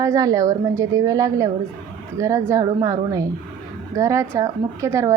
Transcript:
झाल्यावर म्हणजे दिवे लागल्यावर घरात झाडू मारू नये. घराचा मुख्य दरवाजा.